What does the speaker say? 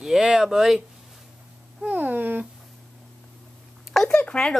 Yeah, buddy. Looks like Crandall.